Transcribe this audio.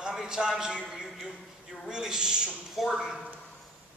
How many times you're really supporting?